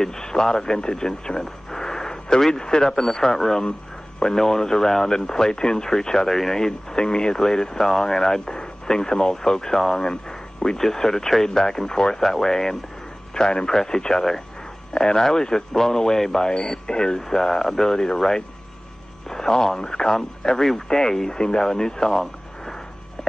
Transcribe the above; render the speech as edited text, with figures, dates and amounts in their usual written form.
A lot of vintage instruments. So we'd sit up in the front room when no one was around and play tunes for each other. You know, he'd sing me his latest song, and I'd sing some old folk song, and we'd just sort of trade back and forth that way and try and impress each other. And I was just blown away by his ability to write songs. Every day he seemed to have a new song.